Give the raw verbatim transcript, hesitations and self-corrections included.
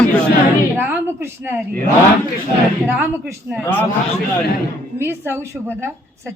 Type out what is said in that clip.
रामकृष्ण हरी, रामकृष्ण हरी. मी सौ शुभदा.